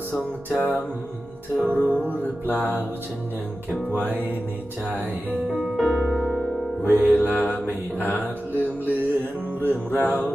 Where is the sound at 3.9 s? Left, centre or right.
Right.